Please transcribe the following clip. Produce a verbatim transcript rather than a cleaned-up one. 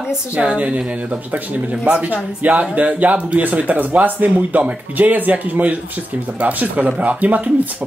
Nie słyszałam. Nie, nie, nie, nie, nie, dobrze, tak się nie będziemy bawić. Nie słyszałam nic takiego. Ja idę, ja buduję sobie teraz własny mój domek. Gdzie jest jakieś moje... Wszystkie mi zabrała, wszystko zabrała. Nie ma tu nic po